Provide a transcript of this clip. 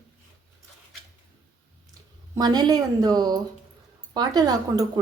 ಮನೇಲೇ ಒಂದು ಪಾಟಲ್ಲಿ ಹಾಕ್ಕೊಂಡ್ರು ಕೂಡ.